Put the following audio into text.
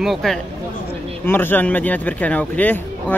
موقع مرجان مدينة بركان أوكليه.